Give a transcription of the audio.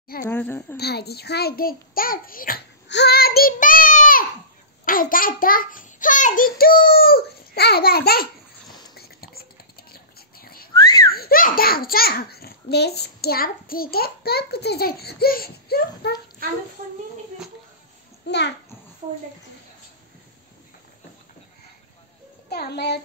আমি ফোন নিয়ে নিবি। না। ফোন। আমার।